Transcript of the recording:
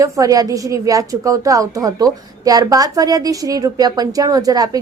ફરિયાદી શ્રી વ્યાજ ચૂકવતો આવતો હતો. ત્યારબાદ ફરિયાદી શ્રી રૂપિયા 95,000 આપી.